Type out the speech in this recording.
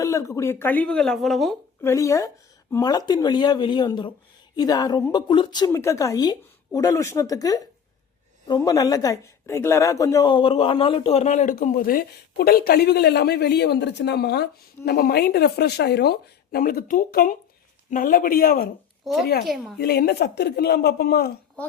உடல்ல இருக்கக்கூடிய கழிவுகள் அவ்வளவும் வெளியே மலத்தின் வழியாக வெளியே வந்துடும். இது ரொம்ப குளிர்ச்சி மிக்க காய். உடல் உஷ்ணத்துக்கு ரொம்ப நல்ல காய். ரெகுலராக கொஞ்சம் ஒரு நாள் விட்டு ஒரு நாள் எடுக்கும்போது குடல் கழிவுகள் எல்லாமே வெளியே வந்துருச்சுன்னாமா நம்ம மைண்ட் ரெஃப்ரெஷ் ஆயிரும். நம்மளுக்கு தூக்கம் நல்லபடியாக வரும். சரியா? ஓகேம்மா. இதில் என்ன சத்து இருக்குன்னுலாம் பார்ப்போமா?